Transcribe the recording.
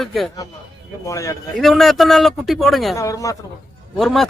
இருக்கு. இது இன்னும் எத்தனை நாள்ல குட்டி போடுங்க? ஒரு மாசம். ஒரு மாசம்.